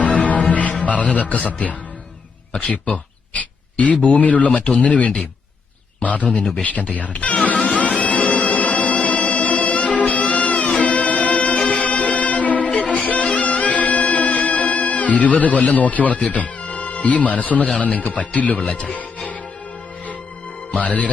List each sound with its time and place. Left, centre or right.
0.2 s music: left
2.5 s speech: left
3.3 s speech: left
7.5 s music: left
15.8 s speech: left
16.6 s music: left
17.7 s speech: left
20.7 s speech: left